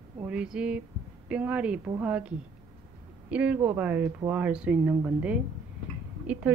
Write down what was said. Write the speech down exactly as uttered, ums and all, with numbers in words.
우리 집 병아리 부화기 일곱 알 부화할 수 있는 건데 이틀.